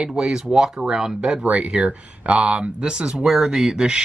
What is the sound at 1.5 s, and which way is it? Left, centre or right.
Speech, right.